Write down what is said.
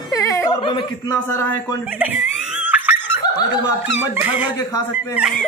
100 रुपए में कितना सारा है क्वांटिटी। ये देखो आप चम्मच भर भर के खा सकते हैं।